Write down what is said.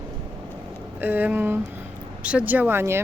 Przed działaniem.